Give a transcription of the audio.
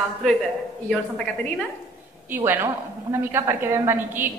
Truita. I jo el Santa Caterina. I bueno, una mica per què vam venir aquí.